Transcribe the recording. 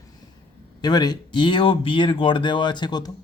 এবারে এ ও বি এর গড় দেওয়া আছে কত?